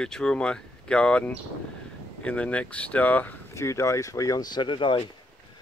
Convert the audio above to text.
A tour of my garden in the next few days for you on Saturday.